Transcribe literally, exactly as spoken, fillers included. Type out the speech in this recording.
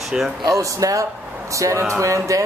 Yeah. Oh snap! Shannon Wow. Twin, Dan.